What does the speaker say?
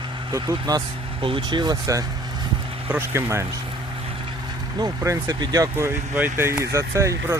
То тут у нас вийшло трошки менше. Ну, в принципі, дякую і за цей врожай.